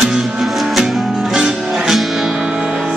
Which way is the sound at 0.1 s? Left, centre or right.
Centre.